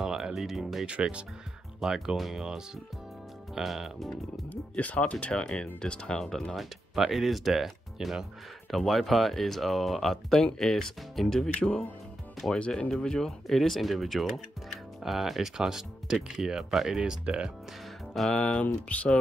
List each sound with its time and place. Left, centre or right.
0.0 s speech: centre
0.8 s speech: right
1.8 s speech: centre
4.5 s speech: left; by 6.4 s centre
6.5 s speech: centre
11.4 s speech: centre
18.3 s speech: centre